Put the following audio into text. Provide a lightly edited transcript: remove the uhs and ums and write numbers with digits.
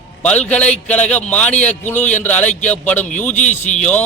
பல்கலைக்கழக மானிய குழு என்று அழைக்கப்படும் UGCயும்.